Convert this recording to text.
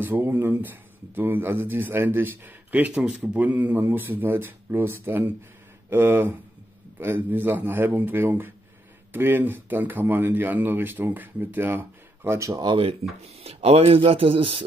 So rumnimmt, so, also die ist eigentlich richtungsgebunden, man muss es halt bloß dann, wie gesagt, eine Halbumdrehung drehen, dann kann man in die andere Richtung mit der Ratsche arbeiten. Aber wie gesagt, das ist